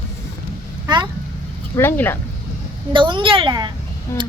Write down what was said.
ஆ? விளங்கல. இந்த ஊஞ்சல்ல.